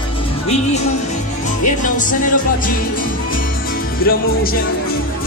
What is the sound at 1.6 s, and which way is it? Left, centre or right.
Music, left.